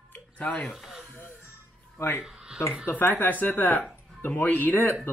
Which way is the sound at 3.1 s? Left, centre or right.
Left.